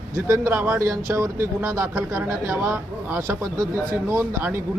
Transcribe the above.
जितेंद्र आव्हाड यांच्यावरती गुन्हा दाखल करण्यात यावा अशा पद्धतीची नोंद आणि गुन्हा.